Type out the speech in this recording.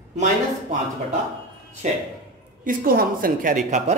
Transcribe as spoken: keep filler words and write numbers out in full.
Minus पांच बटा छह। इसको हम संख्या रेखा पर।